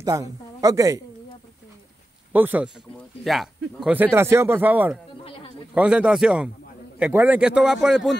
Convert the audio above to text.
Ok. Buxos. Ya. Concentración, por favor. Concentración. Recuerden que esto va por el punto.